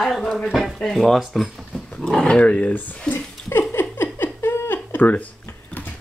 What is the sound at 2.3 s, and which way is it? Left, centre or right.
Speech, left.